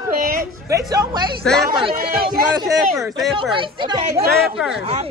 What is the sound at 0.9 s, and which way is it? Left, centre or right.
Speech, centre.